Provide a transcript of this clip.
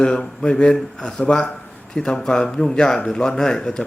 ไม่เว้นอาสวะที่ทำความยุ่งยากเดือดร้อนให้ก็จะ